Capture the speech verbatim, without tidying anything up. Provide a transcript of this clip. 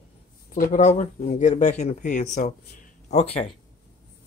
Flip it over and get it back in the pan. So, okay.